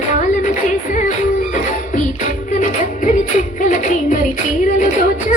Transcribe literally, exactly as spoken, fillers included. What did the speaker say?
పాలన చేశావు. ఈ పక్కన చక్కని చుక్కలకి మరి చీరలు దోచా.